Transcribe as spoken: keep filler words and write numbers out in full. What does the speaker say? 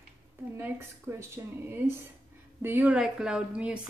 The next question is, do you like loud music?